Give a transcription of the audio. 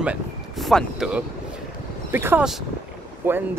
Fan De. Because when